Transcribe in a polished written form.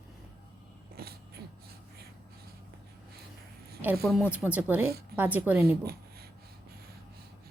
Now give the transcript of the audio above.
এরপর মুচমুচে করে ভাজি করে নিব।